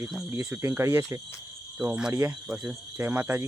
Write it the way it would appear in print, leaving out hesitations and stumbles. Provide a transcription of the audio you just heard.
રીતના video shooting કરીએ છીએ. તો મળીએ પછી, જય માતાજી.